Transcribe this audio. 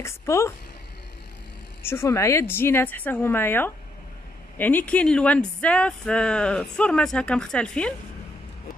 Sport. شوفوا معايا الجينات حتى همايا، يعني كاين ألوان بزاف، فورمات هكا مختلفين.